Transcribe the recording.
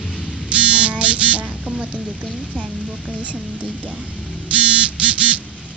Hai, sekarang aku mau tunjukin fanbook Listen 3.